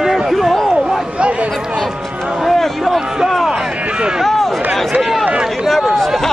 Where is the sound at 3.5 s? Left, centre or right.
Centre.